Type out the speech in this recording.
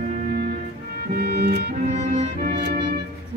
(no speech)